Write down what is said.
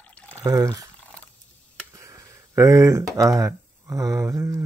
S A I.